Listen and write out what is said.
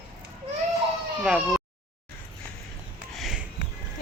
बाबू.